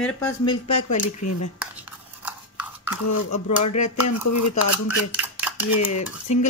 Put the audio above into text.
मेरे पास milk pack वाली cream है, जो अब्रॉड रहते हैं उनको भी बता दूं कि ये सिंगल।